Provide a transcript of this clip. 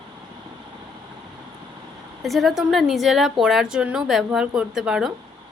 এছাড়া তোমরা নিজেরা পড়ার জন্য ব্যবহার করতে পারো।